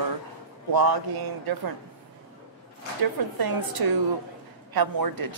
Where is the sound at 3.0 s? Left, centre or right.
Right.